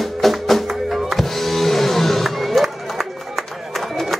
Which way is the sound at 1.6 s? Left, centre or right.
Centre.